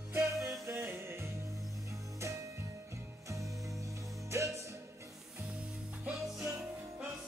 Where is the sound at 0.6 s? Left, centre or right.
Right.